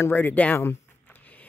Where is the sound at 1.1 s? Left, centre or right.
Left.